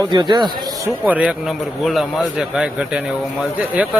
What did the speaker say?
થયો છે. સુપર એક નંબર ગોલા માલ છે, કાંઈ ઘટે નહીં એવો માલ છે. એક.